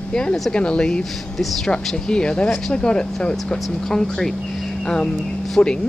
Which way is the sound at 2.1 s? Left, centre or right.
Centre.